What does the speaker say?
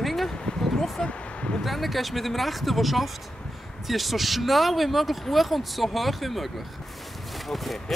Hinten, da drauf. Und dann gehst du mit dem Rechten, der schafft, ziehst so schnell wie möglich hoch und so hoch wie möglich. Okay.